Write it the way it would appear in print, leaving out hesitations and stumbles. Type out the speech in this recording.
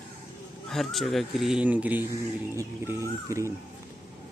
हर जगह green green green green green.